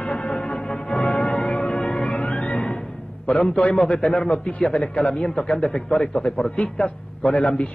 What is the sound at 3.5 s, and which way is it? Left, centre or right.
A man's voice, left.